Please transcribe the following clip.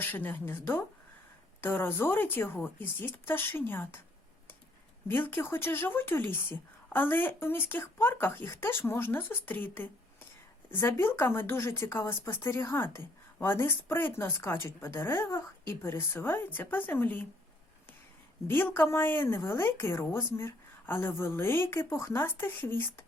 Пташине гніздо, то розорить його і з'їсть пташенят. Білки хоч і живуть у лісі, але у міських парках їх теж можна зустріти. За білками дуже цікаво спостерігати. Вони спритно скачуть по деревах і пересуваються по землі. Білка має невеликий розмір, але великий пухнастий хвіст.